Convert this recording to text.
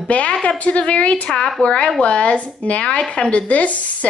Back up to the very top where I was. Now I come to this